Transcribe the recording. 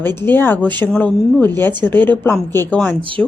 വലിയ ആഘോഷങ്ങളൊന്നുമില്ല, ചെറിയൊരു plum cake വാങ്ങിച്ചു.